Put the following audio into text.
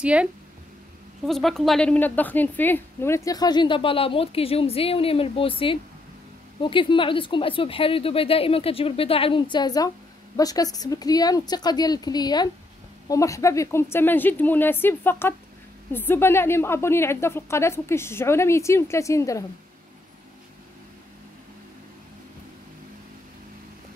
Ciel. شوفوا تبارك الله على اللوينات داخلين فيه، اللوينات اللي خارجين دابا la mode كيجيو مزيونين ملبوسين. وكيف ما عودتكم اثواب حرير دبي دائما كتجيب البضاعة الممتازة باش كتكسب ال client والثقة ديال ال client. ومرحبا بكم، الثمن جد مناسب فقط الزبناء اللي مابونين عندنا في القناة وكيشجعونا 230 درهم.